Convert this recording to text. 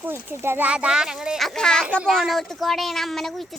കുഴിച്ചിട്ടത്. അതാ ആ കാക്ക പോണോടത്ത് കൂടെയാണ് അമ്മനെ കുഴിച്ചിട്ടത്.